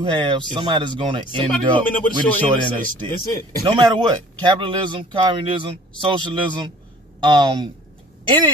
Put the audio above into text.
Have, somebody's gonna end up with the short end of the stick. That's it. No matter what. Capitalism, communism, socialism, any.